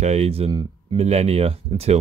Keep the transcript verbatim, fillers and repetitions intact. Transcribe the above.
Decades and millennia until.